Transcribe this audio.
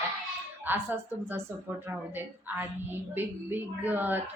असाच तुमचा सपोर्ट राहू दे आणि बिग बिग.